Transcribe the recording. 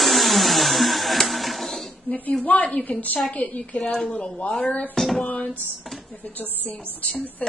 And if you want, you can check it. You could add a little water if you want, if it just seems too thick.